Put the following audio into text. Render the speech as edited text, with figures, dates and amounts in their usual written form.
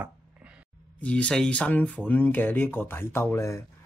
24新款嘅呢個底兜咧。